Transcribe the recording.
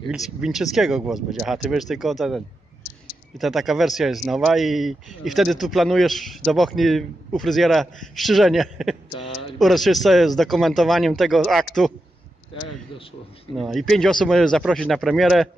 Bińczyckiego głos będzie, aha, ty wiesz tylko ten. I ta taka wersja jest nowa i wtedy tu planujesz do Bochni u fryzjera strzyżenie. Tak. Uroczyste z dokumentowaniem tego aktu. Tak, dosłownie. No i 5 osób możesz zaprosić na premierę.